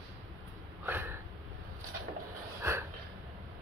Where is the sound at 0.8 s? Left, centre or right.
Centre.